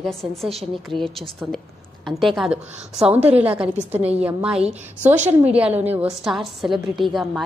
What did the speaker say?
సెన్సేషన్ని create చేస్తుంది. అంతేకాదు, సౌందర్యలా కనిపిస్తున్న ఈ అమ్మాయి సోషల్ మీడియాలోనే ఓ స్టార్ సెలబ్రిటీగా.